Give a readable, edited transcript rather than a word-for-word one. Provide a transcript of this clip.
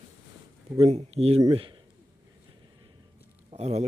Bugün 20 Aralık.